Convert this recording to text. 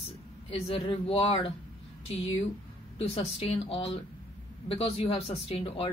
Is a reward to you to sustain all, because you have sustained all.